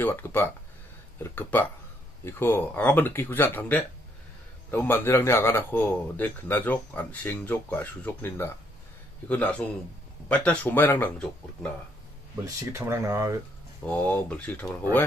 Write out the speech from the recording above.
Watgipa, rikgipa. Iko angaba nikkuja an·tangde. Da·o manderangni aganakode knajok, an·sengjok, ga·sujok nina. Iko na·song baita somairang nangjok rikna? Bilsi 3-rang nanga. Oh, bilsi 3-rang. Oe.